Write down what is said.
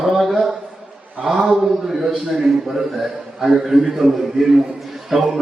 ಯಾವಾಗ ಆ ಒಂದು ಯೋಚನೆ ನಿಮ್ಗೆ ಬರುತ್ತೆ, ಆಗ ಖಂಡಿತ ಇದೇನು ಟೌನ್.